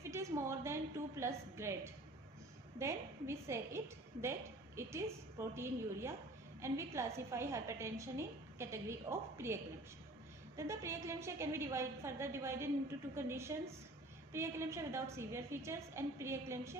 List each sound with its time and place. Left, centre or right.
0.0 s a woman's voice: centre
2.8 s a woman's voice: centre